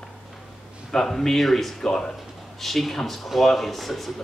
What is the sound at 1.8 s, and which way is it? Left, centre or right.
Speech, centre.